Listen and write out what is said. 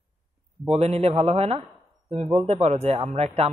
বলে নিলে ভালো হয় না? তুমি বলতে পারো যে আমরা একটা।